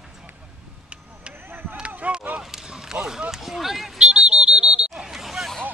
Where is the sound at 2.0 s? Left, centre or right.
Right.